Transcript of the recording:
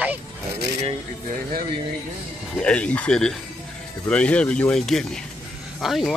If it ain't heavy, you ain't getting it. Hey, he said it. If it ain't heavy, you ain't getting it. I ain't.